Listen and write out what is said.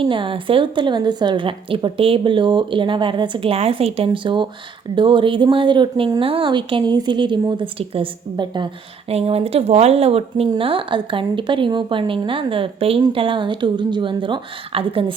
செவுத்துல வந்து சொல்கிறேன். இப்போ டேபிளோ இல்லைனா வேறு ஏதாச்சும் கிளாஸ் ஐட்டம்ஸோ டோர் இது மாதிரி ஒட்டினீங்கன்னா we can easily remove the stickers. But நீங்கள் வந்துட்டு வாலில் ஒட்டினீங்கன்னா அது கண்டிப்பாக ரிமூவ் பண்ணிங்கன்னா அந்த பெயிண்டெல்லாம் வந்துட்டு உறிஞ்சு வந்துடும். அதுக்கு அந்த.